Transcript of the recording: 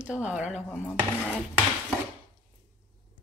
Ahora los vamos a poner.